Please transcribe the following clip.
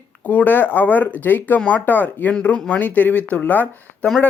கூட அவர் ஜெயிக்க மாட்டார் என்றும் மணி தெரிவித்துள்ளார். தமிழக.